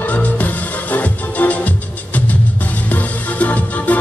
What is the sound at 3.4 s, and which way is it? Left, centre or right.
Music, left.